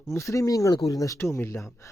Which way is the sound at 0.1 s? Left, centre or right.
Left.